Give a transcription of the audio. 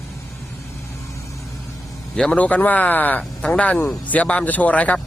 เดี๋ยวมาดูกันว่าทางด้านเสียบามจะโชว์อะไรครับ